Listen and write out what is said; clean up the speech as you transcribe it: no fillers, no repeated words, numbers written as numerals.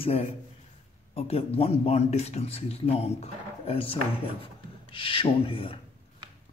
Okay, one bond distance is long, as I have shown here.